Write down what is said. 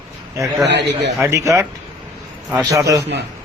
একটা ID card, আর সাথে।